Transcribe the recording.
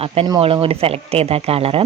അപ്പനും മോളും കൂടി സെലക്ട് ചെയ്ത കളറ്.